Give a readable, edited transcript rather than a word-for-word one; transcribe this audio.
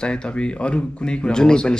चाहे तपाईँ अरू कुनै कुरा जुनै पनि।